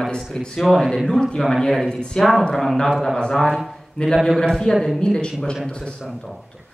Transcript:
Descrizione dell'ultima maniera di Tiziano tramandata da Vasari nella biografia del 1568.